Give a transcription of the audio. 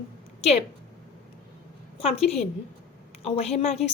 เก็บความคิดเห็นเอาไว้ให้มากที่